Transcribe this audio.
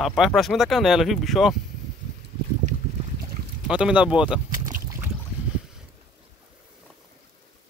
Rapaz, pra cima da canela, viu, bicho? Ó. Olha o tamanho da bota.